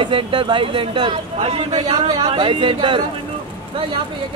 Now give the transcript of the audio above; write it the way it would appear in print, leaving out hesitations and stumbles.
Centre भाई, centre भाई, centre. Sir यहाँ पे।